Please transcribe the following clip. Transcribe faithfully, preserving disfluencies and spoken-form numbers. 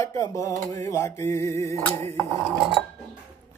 Cambão e vaqueiro.